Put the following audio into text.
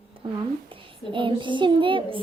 Tamam. Şimdi.